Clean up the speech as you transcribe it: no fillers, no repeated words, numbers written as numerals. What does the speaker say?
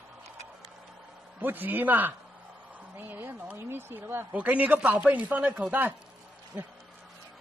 不急嘛。没有要弄玉米丝了吧？我给你个宝贝，你放在口袋。